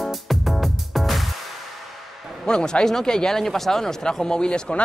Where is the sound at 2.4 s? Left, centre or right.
Centre.